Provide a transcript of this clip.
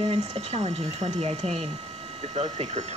Experienced a challenging 2018. It's no secret.